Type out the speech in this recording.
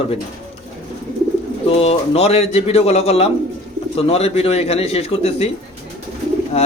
পারবেন। তো নরের যে ভিডিওগুলো করলাম, তো নরের ভিডিও এখানে শেষ করতেছি।